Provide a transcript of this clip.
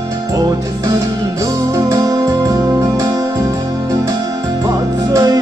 O thisan lu, vahchoi.